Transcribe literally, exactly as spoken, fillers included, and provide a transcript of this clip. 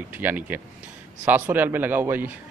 यानी कि सात सौ रियाल में लगा हुआ है ये।